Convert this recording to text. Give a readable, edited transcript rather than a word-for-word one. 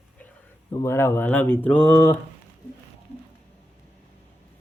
તો મારા વાલા મિત્રો.